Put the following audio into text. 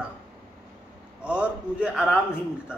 और मुझे आराम नहीं मिलता।